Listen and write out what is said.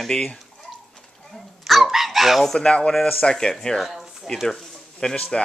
Andy. We'll open that one in a second. Here, either finish that.